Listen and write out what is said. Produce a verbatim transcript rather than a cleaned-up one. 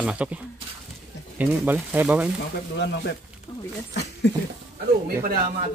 Masuk ya. Ini boleh saya bawa ini. Bang Pep duluan, Bang Pep. Oh yes. Aduh, ini pada.